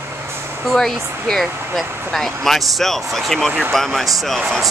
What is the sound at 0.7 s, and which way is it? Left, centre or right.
Speech, centre.